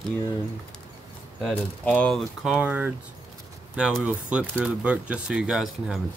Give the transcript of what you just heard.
And that is all the cards. Now we will flip through the book just so you guys can have an